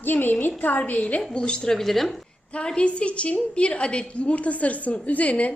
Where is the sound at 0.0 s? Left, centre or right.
Left.